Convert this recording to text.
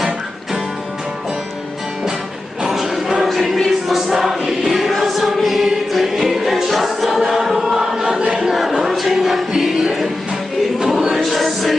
Може, трохи пізно став її розуміти, і не часто дарував на день народження квіти. І були часи.